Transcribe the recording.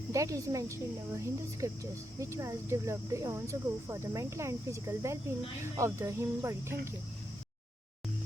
That is mentioned in our Hindu scriptures, which was developed eons ago for the mental and physical well-being of the human body. Thank you.